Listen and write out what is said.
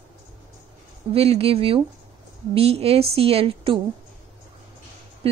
will give you BaCl2.